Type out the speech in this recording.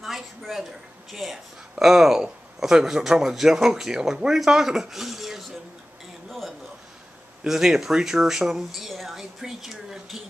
Mike's brother, Jeff. Oh, I thought you were talking about Jeff Hokie. I'm like, what are you talking about? He lives in Louisville. Isn't he a preacher or something? Yeah, a preacher, a teacher.